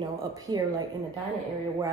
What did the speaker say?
up here, like in the dining area where